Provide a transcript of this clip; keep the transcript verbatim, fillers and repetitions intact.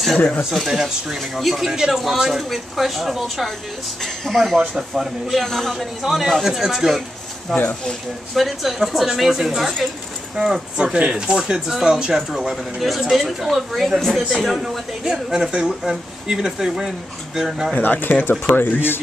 Every episode they have streaming on You can get a wand Funimation's website. with questionable charges. I might watch the Funimation. We don't know how many's on it. There might It's, it's good. be. Yeah. Not for kids. But it's a it's Of course, an amazing four kids. bargain. Oh, it's okay. Four Kids. Four Kids has filed Um, Chapter eleven anyway. so it's There's a bin okay. full of rings that they don't know what they do. Yeah, and if they and even if they win, they're not. going to be And I can't able to keep their appraise. Yu-Gi.